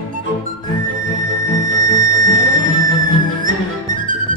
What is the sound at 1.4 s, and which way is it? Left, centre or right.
Music, right.